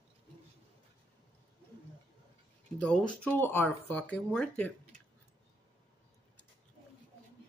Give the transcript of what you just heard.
Those two are fucking worth it.